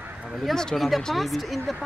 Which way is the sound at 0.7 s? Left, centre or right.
Centre.